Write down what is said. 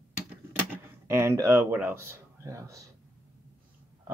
And what else? What else?